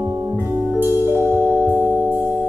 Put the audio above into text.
(no speech)